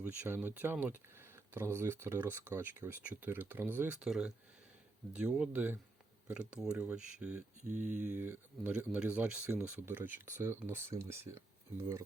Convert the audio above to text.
Звичайно, тянуть. Транзистори розкачки, ось 4 транзистори, діоди, перетворювачі і нарізач синусу, до речі, це на синусі інвертор.